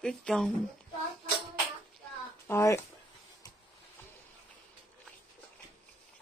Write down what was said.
いっちゃん。はい。